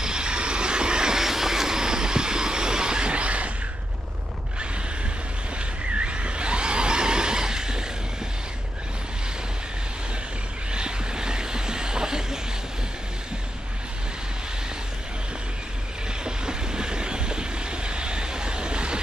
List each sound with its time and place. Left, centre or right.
0.0 s vehicle: right
5.9 s vehicle: right
10.7 s chuckle: centre
16.3 s vehicle: centre